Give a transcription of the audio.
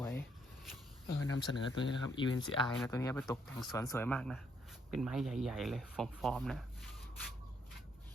วย นำเสนอตัวนี้นะครับ EVNCI นะตัวนี้ไปตกแต่งสวนสวยมากนะ เป็นไม้ใหญ่ ๆ เลยฟอร์มๆนะ